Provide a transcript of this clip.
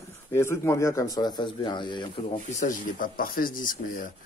Il y a des trucs moins bien quand même sur la face B, hein. Il y a un peu de remplissage, il n'est pas parfait ce disque, mais.